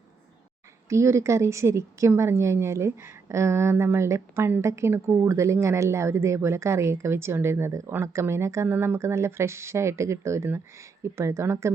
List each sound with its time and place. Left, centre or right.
0.9 s a woman's voice: right